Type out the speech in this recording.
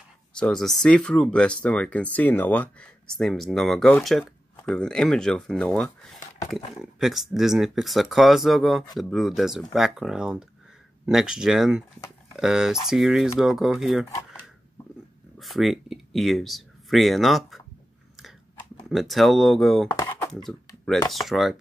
So it's a see-through blister where you can see Noah. His name is Noah Gocek. We have an image of Noah. Disney Pixar Cars logo, the blue desert background, Next Gen series logo here, 3 years, 3 and up, Mattel logo, the red stripe.